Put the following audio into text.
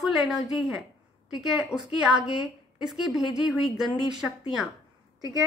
Energy है, ठीक है, उसके आगे इसकी भेजी हुई गंदी शक्तियां, ठीक है।